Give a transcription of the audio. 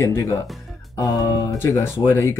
这个所谓的一个。